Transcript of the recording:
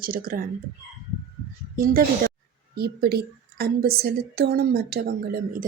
வச்சிருக்கிற அன்பு. இந்த விதம் இப்படி அன்பு செலுத்தணும் மற்றவங்களும். இதை.